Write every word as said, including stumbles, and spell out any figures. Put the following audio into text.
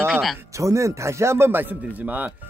저는 다시 한번 말씀드리지만.